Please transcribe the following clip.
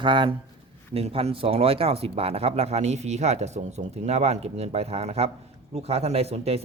คา 1,290 บาทนะครับ ราคานี้ฟรีค่าจัดส่งส่งถึงหน้าบ้านเก็บเงินปลายทางนะครับ ลูกค้าท่านใดสนใจ